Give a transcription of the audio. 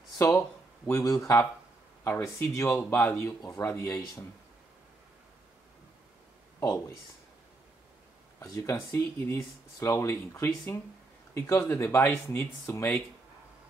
So we will have a residual value of radiation always. As you can see, it is slowly increasing because the device needs to make